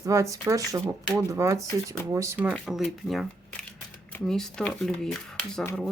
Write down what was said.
З 21 по 28 липня. Місто Львів. Загроза.